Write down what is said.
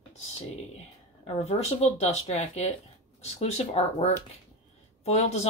Let's see. A reversible dust jacket, exclusive artwork, foil design.